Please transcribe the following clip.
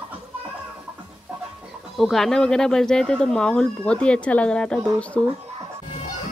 वो गाना वगैरह बज रहे थे तो माहौल बहुत ही अच्छा लग रहा था दोस्तों।